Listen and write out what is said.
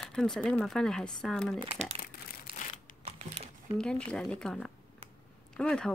佢唔實呢個買翻嚟係3蚊嚟啫。咁跟住就係呢個啦。咁佢圖。